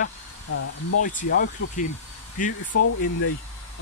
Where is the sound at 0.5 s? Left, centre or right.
Left.